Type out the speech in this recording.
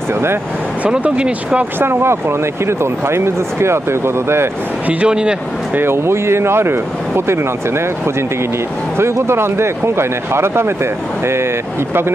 よね。その時に宿泊したのがこのねヒルトンタイムズスクエアということで、非常にね、思い入れのあるホテルなんですよね、個人的に。ということなんで、今回ね改めて、一泊ね。